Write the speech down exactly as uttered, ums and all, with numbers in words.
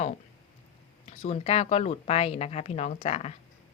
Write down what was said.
ศูนย์เก้า ก็หลุดไปนะคะ พี่น้องจ๋า